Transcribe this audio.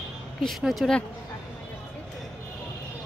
কৃষ্ণচূড়া।